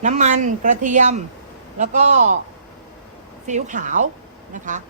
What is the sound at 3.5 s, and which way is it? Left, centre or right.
Speech, right.